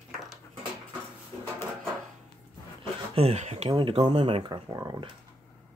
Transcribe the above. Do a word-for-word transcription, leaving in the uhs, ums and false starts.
I can't wait to go in my Minecraft world.